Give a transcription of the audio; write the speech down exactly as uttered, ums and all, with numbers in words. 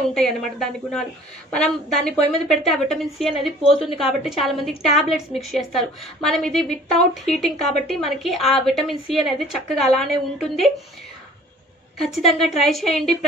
ఉంటాయి అన్నమాట దాని గుణాలు. మనం దాన్ని పొయ్యి మీద పెడితే ఆ విటమిన్ సి అనేది పోతుంది కాబట్టి చాలామంది ట్యాబ్లెట్స్ మిక్స్ చేస్తారు. మనం ఇది వితౌట్ హీటింగ్ కాబట్టి మనకి ఆ విటమిన్ సి అనేది చక్కగా అలానే ఉంటుంది. ఖచ్చితంగా ట్రై చేయండి.